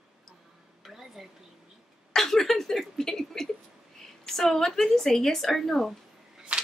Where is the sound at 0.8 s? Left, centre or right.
Centre.